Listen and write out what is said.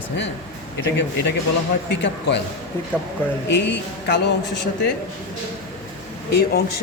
হ্যাঁ, এটাকে বলা হয় pick up coil. Pick up coil. এই কালো অংশের সাথে এই অংশের।